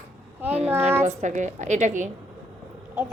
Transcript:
Hand wash থাকে। এটা কি?